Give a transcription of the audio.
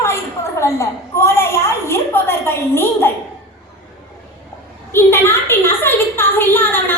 இருப்பவர்கள் அல்ல, கோழையாய் இருப்பவர்கள் நீங்கள். இந்த நாட்டின் அசல் வித்தாக இல்லாதவன்.